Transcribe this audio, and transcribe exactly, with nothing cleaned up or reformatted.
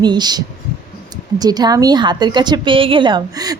জিনিস যেটা আমি হাতের কাছে পেয়ে গেলাম।